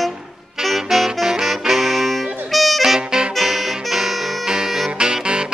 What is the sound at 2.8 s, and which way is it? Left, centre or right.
Saxophone, centre.